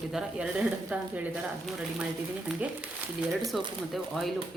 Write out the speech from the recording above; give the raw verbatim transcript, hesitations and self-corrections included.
ಇದ್ದಾರೆ, ಎರಡೆರಡು ಅಂತ ಅಂತ ಹೇಳಿದ್ದಾರೆ. ಅದನ್ನು ರೆಡಿ ಮಾಡಿಟ್ಟಿದ್ದೀನಿ. ಹಾಗೆ ಇಲ್ಲಿ ಎರಡು ಸೋಪು ಮತ್ತು ಆಯಿಲು.